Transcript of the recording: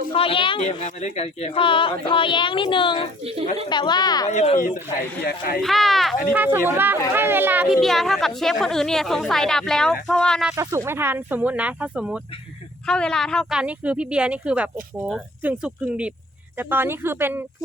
ขอแย้ง เกมงานมาเล่นกันเกม ขอแย้งนิดนึง แบบว่า FC ส่วนใหญ่เชียร์ใคร ถ้าสมมติว่าให้เวลาพี่เบียร์เท่ากับเชฟคนอื่นเนี่ยสงสัยดับแล้ว เพราะว่าน่าจะสุกไม่ทันสมมตินะ ถ้าสมมติ ถ้าเวลาเท่ากันนี่คือพี่เบียร์นี่คือแบบโอ้โหกึ่งสุกกึ่งดิบ แต่ตอนนี้คือเป็น